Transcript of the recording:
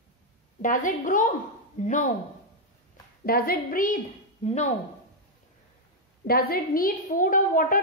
Does it grow? No. Does it breathe? No. Does it need food or water?